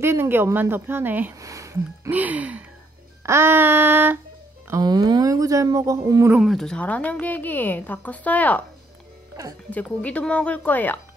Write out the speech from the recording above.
되는 게 엄만 더 편해. 아, 어이구 잘 먹어. 오물오물도 잘하네 우리 애기. 다 컸어요. 이제 고기도 먹을 거예요.